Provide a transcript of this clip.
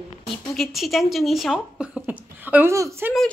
이쁘게 치장 중이셔? 아, 여기서 3명.